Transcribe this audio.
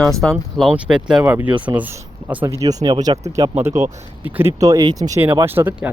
Binance'dan Launchpad'ler var biliyorsunuz. Aslında videosunu yapacaktık, yapmadık. O bir kripto eğitim şeyine başladık. Yani.